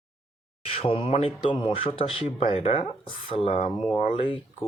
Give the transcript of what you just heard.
সম্মানিত মৎস্যচাষী ভাইরা, আসসালামু আলাইকুম।